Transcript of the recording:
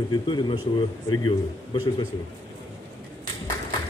Территории нашего региона. Большое спасибо.